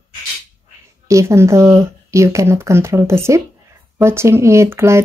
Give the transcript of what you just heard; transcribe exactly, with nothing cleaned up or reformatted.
Even though you cannot control the ship, watching it glide.